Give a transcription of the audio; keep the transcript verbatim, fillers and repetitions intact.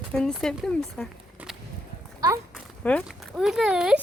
Beni sevdin mi sen? Ay. Hı? Uyuş.